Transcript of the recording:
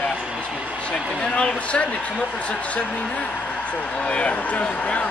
This was the same thing. And then all of a sudden it come up and said 79. So Oh, yeah. I turned it down.